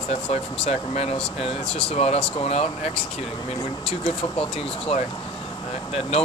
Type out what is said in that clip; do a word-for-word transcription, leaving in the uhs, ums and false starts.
That flight from Sacramento, and it's just about us going out and executing. I mean, when two good football teams play uh, that know.